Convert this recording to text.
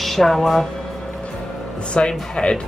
Shower, the same head.